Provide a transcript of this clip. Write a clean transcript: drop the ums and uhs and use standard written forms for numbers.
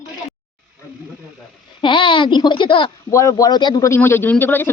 হ্যাঁ ডিম হয়েছে তো, বড় বড় দুটো ডিম হয়েছে, ওই ডিম যেগুলো।